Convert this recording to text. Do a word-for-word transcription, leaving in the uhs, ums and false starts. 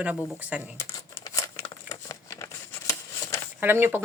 Nabubuksan eh. Alam nyo, pag